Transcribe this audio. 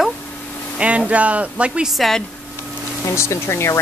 And like we said, I'm just going to turn you around.